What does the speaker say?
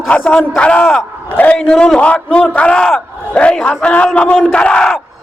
হাসান কারা? এই নুরুল হক নূর কারা? এই হাসান আল মামুন কারা?